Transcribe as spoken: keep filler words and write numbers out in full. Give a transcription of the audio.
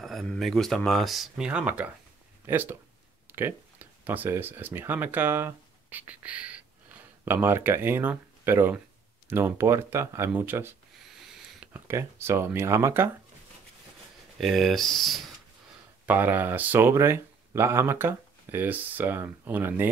Me gusta más mi hamaca. Esto. ¿Ok? Entonces es mi hamaca. La marca Eno, pero no importa, hay muchas. Ok, so mi hamaca es para sobre la hamaca. Es um, una.